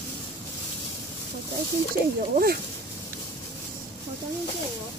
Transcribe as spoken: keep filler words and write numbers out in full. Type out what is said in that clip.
好在一天借油啊！好在一天借油。